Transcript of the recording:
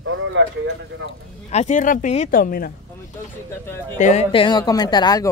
Solo las que ya mencionamos. Así rapidito, mira. Te vengo a comentar algo.